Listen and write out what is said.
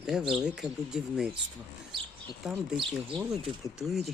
Де велике будівництво. Отам дикі голуби будують.